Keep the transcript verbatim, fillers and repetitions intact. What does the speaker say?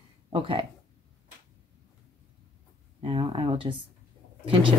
Okay. Now I will just pinch it.